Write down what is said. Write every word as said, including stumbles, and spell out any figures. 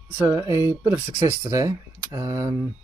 So a bit of success today. Um,